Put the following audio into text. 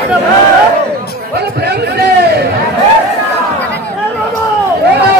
बोलो प्रेम से।